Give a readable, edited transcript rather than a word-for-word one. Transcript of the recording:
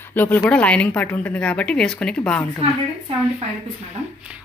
లోపల కూడా lining part ఉంటుంది కాబట్టి వేసుకునేకి బాగుంటుంది. 675 rupees madam.